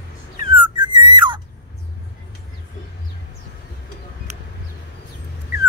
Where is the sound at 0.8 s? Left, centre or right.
Centre.